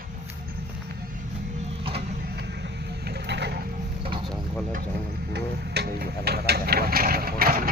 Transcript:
জঙ্গল আর জঙ্গল, পুরো সেই এলাকাটা দেখাবার চেষ্টা করছি।